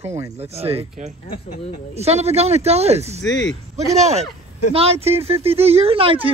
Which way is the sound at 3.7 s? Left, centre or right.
Right.